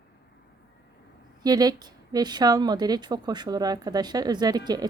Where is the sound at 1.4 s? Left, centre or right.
Centre.